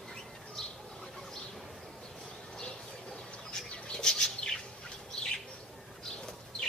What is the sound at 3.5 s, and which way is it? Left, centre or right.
Bird flight, centre.